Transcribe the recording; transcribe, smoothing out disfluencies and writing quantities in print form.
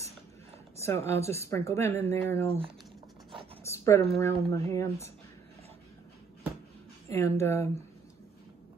So I'll just sprinkle them in there and I'll spread them around with my hands. And